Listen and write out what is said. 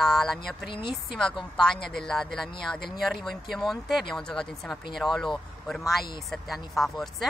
La mia primissima compagna del mio arrivo in Piemonte, abbiamo giocato insieme a Pinerolo ormai 7 anni fa forse.